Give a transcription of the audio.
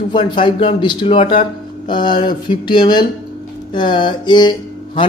2.5 gram distilled water 50 ml, A.